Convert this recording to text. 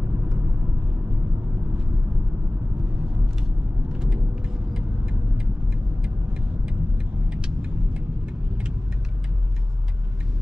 (no speech)